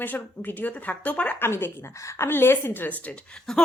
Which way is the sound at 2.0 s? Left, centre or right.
Left.